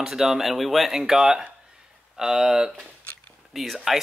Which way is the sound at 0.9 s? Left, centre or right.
Centre.